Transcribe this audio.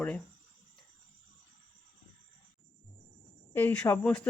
এই সমস্ত।